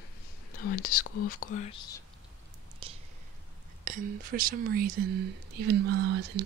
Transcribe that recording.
I went to school, of course. And for some reason, even while I was in